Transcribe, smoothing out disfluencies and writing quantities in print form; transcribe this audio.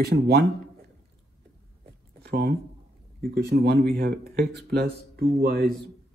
From equation 1 we have x plus 2y is